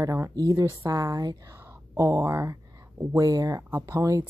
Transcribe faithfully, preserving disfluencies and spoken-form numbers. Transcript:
On either side or wear a ponytail.